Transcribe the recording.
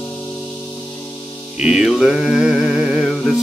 He left.